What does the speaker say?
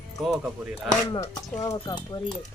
கோவக்காய் பொரியலா? ஆமாம், கோவக்காய் பொரியல்.